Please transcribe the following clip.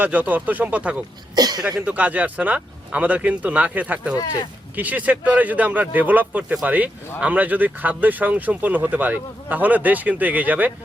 যত অর্থ সম্পদ থাকুক সেটা কিন্তু কাজে আসছে না, আমাদের কিন্তু না খেয়ে থাকতে হচ্ছে। কৃষি সেক্টরে যদি আমরা ডেভেলপ করতে পারি, আমরা যদি খাদ্য স্বয়ংসম্পূর্ণ হতে পারি, তাহলে দেশ কিন্তু এগিয়ে যাবে।